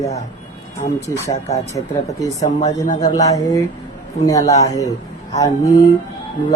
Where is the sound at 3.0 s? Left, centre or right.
Centre.